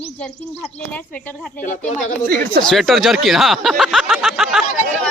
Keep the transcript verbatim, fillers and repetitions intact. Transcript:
Jerkin घातलेले आहे, sweater घातलेले आहे, ते माझे. स्वेटर जर्किन हा.